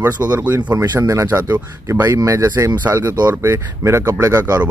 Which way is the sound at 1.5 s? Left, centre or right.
Right.